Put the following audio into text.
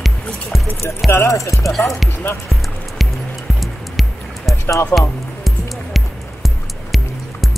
Depuis tout à l'heure que je te parle, puis je marche. Je suis en forme.